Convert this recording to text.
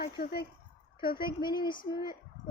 Köpek benim ismimi.